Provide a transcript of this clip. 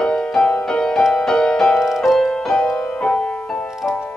(no speech)